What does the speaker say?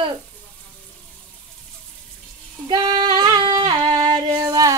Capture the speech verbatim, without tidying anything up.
गारवा।